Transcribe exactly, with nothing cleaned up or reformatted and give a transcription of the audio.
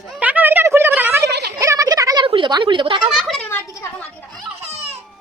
টাকা এদিকে, আমি খুলে দেবো। আমার দিকে, এটা আমার দিকে তাকালে আমি খুলে দেবো, আমি খুলে দেবো। টাকা। মা খুলে দেবে, মার দিকে তাকা, মার দিকে তাকা।